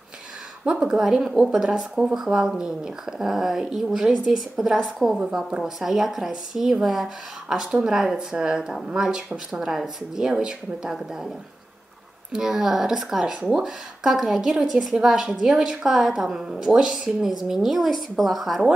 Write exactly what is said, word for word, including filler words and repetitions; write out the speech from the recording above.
Мы поговорим о подростковых волнениях. И уже здесь подростковый вопрос: а я красивая, а что нравится там мальчикам, что нравится девочкам и так далее. Расскажу, как реагировать, если ваша девочка там очень сильно изменилась, была хорошая.